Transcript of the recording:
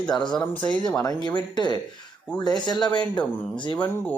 தரிசனம் செய்து வணங்கிவிட்டு உள்ளே செல்ல வேண்டும். சிவன்.